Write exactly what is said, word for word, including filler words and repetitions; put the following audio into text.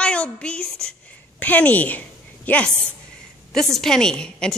Wild beast, Penny. Yes, this is Penny. And